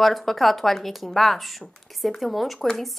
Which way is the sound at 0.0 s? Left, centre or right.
Centre.